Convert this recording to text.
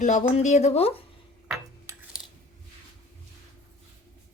লবণ দিয়ে দেবো।